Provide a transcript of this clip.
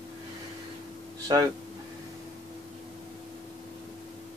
So.